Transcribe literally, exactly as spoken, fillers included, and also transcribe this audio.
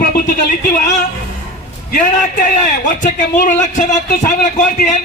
ಪ್ರಭುತ್ವದಲ್ಲಿ ಇದ್ದೀವ? ಏನಾಗ್ತಾ ಇದೆ? ವರ್ಷಕ್ಕೆ ಮೂರು ಲಕ್ಷದ ಹತ್ತು ಸಾವಿರ ಕೋಟಿ. ಏನ್?